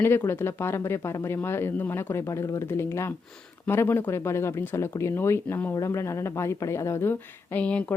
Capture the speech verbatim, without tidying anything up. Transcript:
மனித குலத்தில் பாரம்பரிய பாரம்பரியமாக இருந்து மனக்குறைபாடுகள் வருது இல்லைங்களா? மரபணு குறைபாடுகள் அப்படின்னு சொல்லக்கூடிய நோய் நம்ம உடம்புல நல்ல பாதிப்படை, அதாவது என்.